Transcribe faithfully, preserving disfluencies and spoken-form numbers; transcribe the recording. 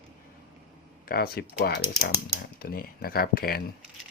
เก้าสิบ กว่าเลยซ้ำนะฮะตัวนี้นะครับแขน